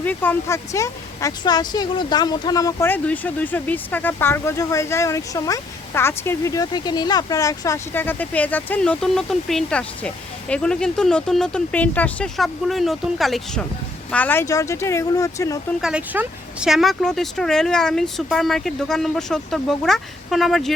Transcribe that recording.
খুবই কম থাকছে, 180। এগুলোর দাম ওঠানামা করে 200-220 টাকা পার গজে হয়ে যায় অনেক সময়। তো আজকের ভিডিও থেকে নিলে আপনারা 180 টাকাতে পেয়ে যাচ্ছেন। নতুন নতুন প্রিন্ট আসছে, এগুলো কিন্তু নতুন নতুন প্রিন্ট আসছে, সবগুলোই নতুন কালেকশন। মালাই জর্জেটের এগুলো হচ্ছে নতুন collection. Shyama cloth store, railway Alamin super market, দোকান নম্বর 70, বগুড়া। Phone number.